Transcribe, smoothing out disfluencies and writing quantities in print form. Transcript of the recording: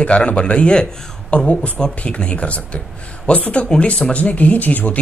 कारण बन रही है और वो उसको आप ठीक नहीं कर सकते। वस्तुतः कुंडली समझने की ही चीज होती।